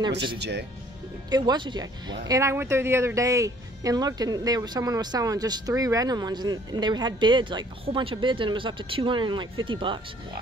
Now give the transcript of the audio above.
Was it a J? It was a J. Wow. And I went there the other day and looked, and someone was selling just 3 random ones, and they had bids, like a whole bunch of bids, and it was up to 250 bucks. Wow.